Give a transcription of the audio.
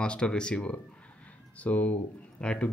Master receiver. So I took